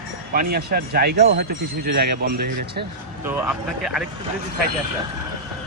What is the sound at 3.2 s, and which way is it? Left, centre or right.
Speech, centre.